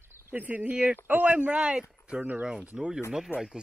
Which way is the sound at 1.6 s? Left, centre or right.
Centre.